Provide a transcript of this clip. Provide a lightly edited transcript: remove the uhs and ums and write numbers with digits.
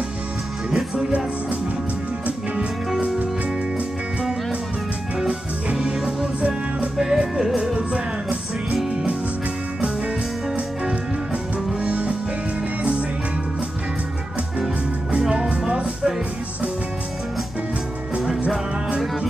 It's a lesson. Eagles and the bakers and the seas. ABC, we all must face. We try to keep.